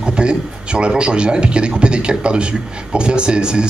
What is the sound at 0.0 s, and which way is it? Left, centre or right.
A man's voice, centre.